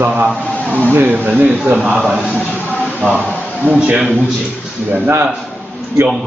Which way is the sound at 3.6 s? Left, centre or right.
Right.